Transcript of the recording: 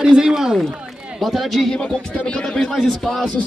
Hein, mano? Batalha de rima conquistando cada vez mais espaços.